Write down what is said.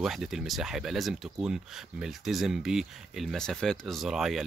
وحدة المساحة. يبقى لازم تكون ملتزم بالمسافات الزراعية.